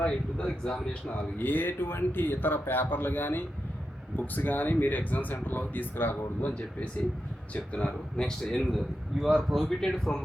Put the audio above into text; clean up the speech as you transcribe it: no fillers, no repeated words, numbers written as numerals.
Into the examination hall. ఎటువంటి ఇతర పేపర్లు కానీ బుక్స్ కానీ మీరు ఎగ్జామ్ సెంటర్లో తీసుకురాకూడదు అని చెప్పేసి చెప్తున్నారు. Next ఎనిమిదోది, you are prohibited from.